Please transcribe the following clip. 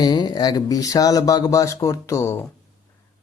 এক বিশাল বাঘ বাস করত।